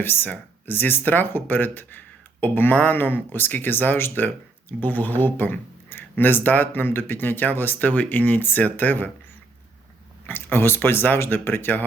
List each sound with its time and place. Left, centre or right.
0.0 s speech: left
10.2 s speech: left